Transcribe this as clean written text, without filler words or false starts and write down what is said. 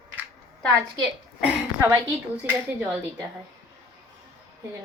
তা আজকে সবাইকেই তুলসী গাছে জল দিতে হয়।